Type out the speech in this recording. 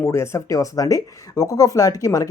3 SFT వస్తుందండి. ఒక్కొక్క ఫ్లాట్కి మనకి.